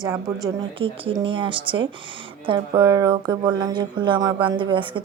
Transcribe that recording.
আব্বুর জন্য কি কি নিয়ে আসছে। তারপর ওকে বললাম যে খুলে, আমার বান্ধবী আজকে।